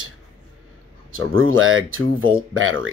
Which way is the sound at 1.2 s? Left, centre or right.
Right.